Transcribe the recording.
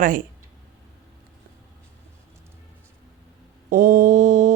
आहे. ओ.